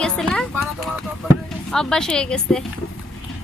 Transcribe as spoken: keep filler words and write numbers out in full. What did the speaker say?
গেছে না, অভ্যাস হয়ে গেছে।